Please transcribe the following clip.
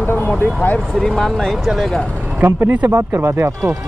Modified श्रीमान नहीं चलेगा। कंपनी से बात करवा दे आपको।